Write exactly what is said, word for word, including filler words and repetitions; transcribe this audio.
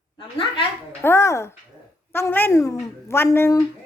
น้ำหนักไอ้ เออ ต้องเล่นวันหนึ่ง